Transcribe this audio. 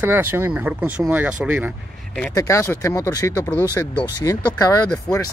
Aceleración y mejor consumo de gasolina. En este caso, este motorcito produce 200 caballos de fuerza.